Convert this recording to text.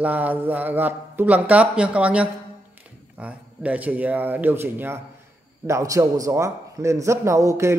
Là gạt túp lăng cáp nhá các bác nhá. Đấy, để chỉ điều chỉnh đảo chiều của gió nên rất là ok.